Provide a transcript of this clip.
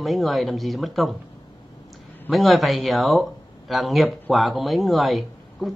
Mấy người làm gì cho mất công. Mấy người phải hiểu là nghiệp quả của mấy người cũng.